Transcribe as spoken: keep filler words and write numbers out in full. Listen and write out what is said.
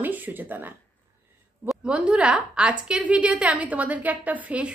আমি সুচেতনা। বন্ধুরা, আজকের ভিডিওতে আমি তোমাদেরকে একটা ফেস